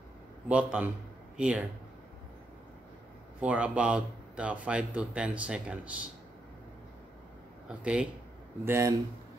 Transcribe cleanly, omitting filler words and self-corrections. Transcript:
button here for about 5 to 10 seconds. Okay, then